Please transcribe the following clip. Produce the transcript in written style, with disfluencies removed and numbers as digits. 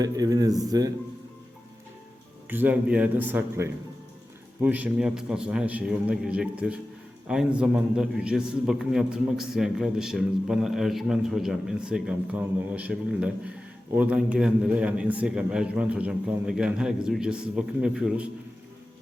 Evinizde güzel bir yerde saklayın. Bu işlemi yaptıktan sonra her şey yoluna girecektir. Aynı zamanda ücretsiz bakım yaptırmak isteyen kardeşlerimiz bana Ercüment Hocam Instagram kanalına ulaşabilirler. Oradan gelenlere, yani Instagram Ercüment Hocam kanalına gelen herkese ücretsiz bakım yapıyoruz.